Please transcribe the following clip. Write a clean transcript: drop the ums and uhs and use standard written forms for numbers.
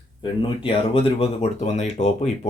860 രൂപക്ക് കൊടുത്തു വന്ന ഈ ടോപ്പ് ഇപ്പോൾ